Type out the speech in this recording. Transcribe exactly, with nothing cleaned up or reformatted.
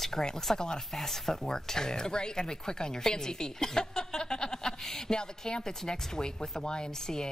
Great. Looks like a lot of fast footwork, too. Right? Got to be quick on your feet. Fancy feet. Now, the camp, it's next week with the Y M C A.